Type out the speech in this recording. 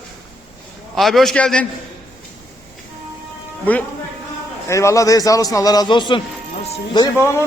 Abi hoş geldin. Buyur. Eyvallah dayı, sağ olasın, Allah razı olsun. Dayı babam.